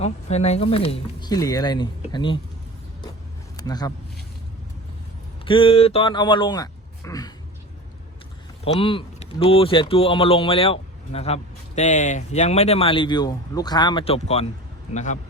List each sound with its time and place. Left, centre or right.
0.0 s speech: left
3.6 s speech: centre
5.5 s speech: centre
8.6 s a man's voice: centre